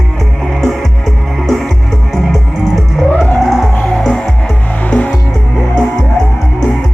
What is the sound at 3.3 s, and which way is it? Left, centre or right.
Music, centre.